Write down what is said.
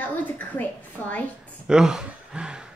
That was a quick fight. Oh.